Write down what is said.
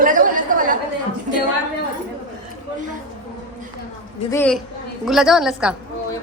दीदी, गुलाबजाम आणलंस का?